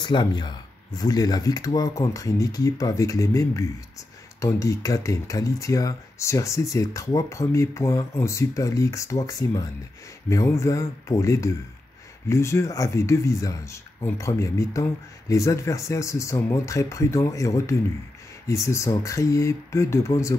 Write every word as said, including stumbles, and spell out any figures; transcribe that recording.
Lamia voulait la victoire contre une équipe avec les mêmes buts, tandis qu'Athènes Kallithea cherchait ses trois premiers points en Super League Stoiximan, mais en vain pour les deux. Le jeu avait deux visages. En première mi-temps, les adversaires se sont montrés prudents et retenus. Ils se sont créés peu de bonnes